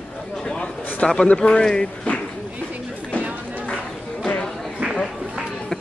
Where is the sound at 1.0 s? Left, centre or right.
Left.